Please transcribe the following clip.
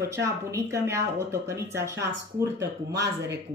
Făcea bunica mea o tocăniță așa scurtă, cu mazăre, cu